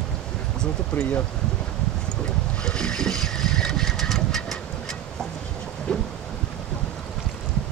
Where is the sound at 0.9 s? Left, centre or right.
Left.